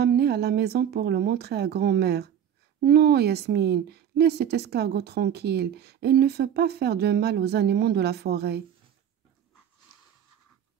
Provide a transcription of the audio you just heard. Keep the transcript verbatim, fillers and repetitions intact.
Ramener à la maison pour le montrer à grand-mère. Non, Yasmine, laisse cet escargot tranquille. Il ne faut pas faire de mal aux animaux de la forêt.